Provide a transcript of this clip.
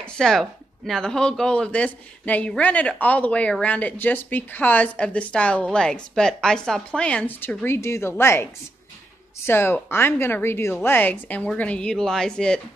So now the whole goal of this, now you run it all the way around it just because of the style of legs, but I saw plans to redo the legs. So I'm going to redo the legs and we're going to utilize it.